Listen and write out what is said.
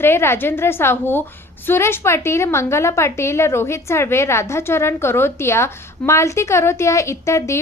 Rajendra Sahu, Suresh Patil, Mangala Patil, Rohit Salve, Radhacharan Karotiya, Malati Karotiya इत्यादी.